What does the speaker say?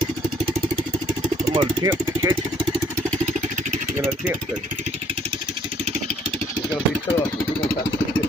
I'm gonna attempt to catch it. I'm gonna attempt to. It's gonna be tough, but we're gonna try to get this.